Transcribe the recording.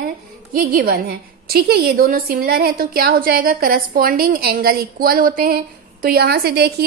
ये गिवन है, ठीक है। ये दोनों सिमिलर है तो क्या हो जाएगा, corresponding angle equal होते हैं। तो यहां से देखिए।